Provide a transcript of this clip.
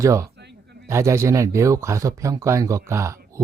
먼저 나 자신을 매우 과소평가한 것과.